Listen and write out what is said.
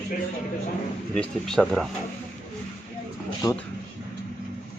250 грам. Тут.